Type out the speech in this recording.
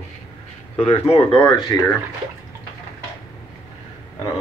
So there's more guards here. I don't know.